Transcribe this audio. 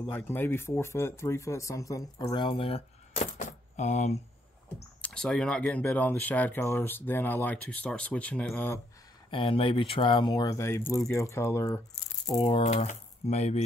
Like maybe 4 foot, 3 foot, something around there. So you're not getting bit on the shad colors. Then I like to start switching it up and maybe try more of a bluegill color, or maybe.